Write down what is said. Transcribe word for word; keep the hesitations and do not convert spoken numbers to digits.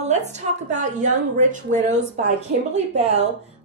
Let's talk about Young Rich Widows by Kimberly Belle.